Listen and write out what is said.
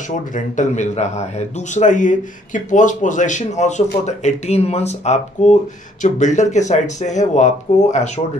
Assured rental मिल रहा है। दूसरा ये कि post possession also for the 18 months आपको जो बिल्डर के साइड से है वो आपको एश्योर्ड।